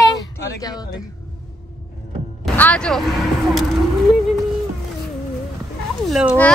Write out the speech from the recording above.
ठीक है, आ जाओ। हेलो।